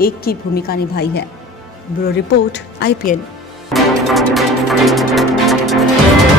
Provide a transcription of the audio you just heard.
एक की भूमिका निभाई है। Bureau report, IPN।